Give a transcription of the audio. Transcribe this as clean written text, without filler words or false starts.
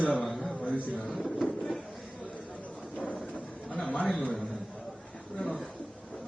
வாங்க, பகுதி செயலாளர். அண்ணா, மாநில.